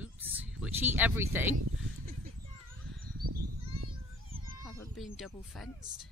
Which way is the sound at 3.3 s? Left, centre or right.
Right.